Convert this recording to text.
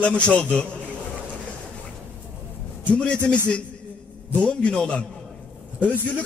Olduğu Cumhuriyetimizin doğum günü olan Özgürlük